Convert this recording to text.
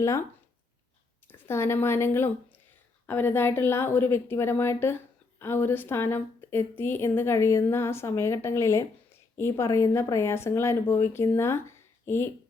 സ്ഥാനമാനങ്ങളും അവരുടേതായിട്ടുള്ള ഒരു വ്യക്തിപരമായിട്ട് ആ ഒരു സ്ഥാനം എത്തി എന്ന് കഴിയുന്ന ആ സമയഘട്ടങ്ങളിൽ ഈ പറയുന്ന പ്രയാസങ്ങൾ അനുഭവിക്കുന്ന ഈ.